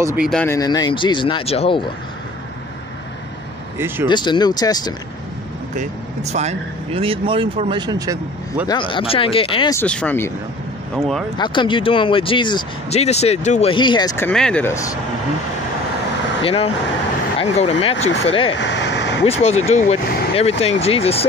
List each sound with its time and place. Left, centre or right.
0.0 s speech: centre
0.3 s speech: centre
3.7 s speech: centre
4.1 s speech: centre
5.8 s speech: right
8.6 s speech: centre
9.8 s speech: centre
11.3 s speech: centre
16.4 s speech: left
18.5 s vehicle: left
19.2 s speech: left